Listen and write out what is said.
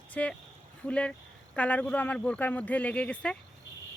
হচ্ছে ফুলের কালারগুলো আমার বোরকার মধ্যে লেগে গেছে।